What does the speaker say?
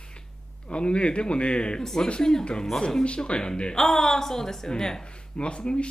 あのね、でもね、私見に行ったのはマスコミ試写会なんで。ああ、そうですよね。マスコミ。